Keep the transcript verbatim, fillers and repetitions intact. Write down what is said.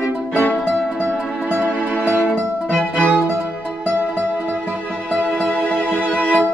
(no speech)